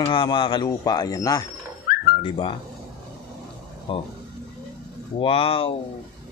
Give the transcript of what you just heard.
Nga mga kalupa, ayan na. Oh, di ba? Oh. Wow.